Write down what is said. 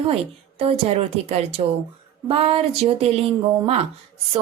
હોય તો જરૂરથી કરજો. 12 જ્યોતિર્લિંગોમાં.